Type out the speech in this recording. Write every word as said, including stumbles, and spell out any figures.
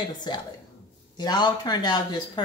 Potato salad. It all turned out just perfect.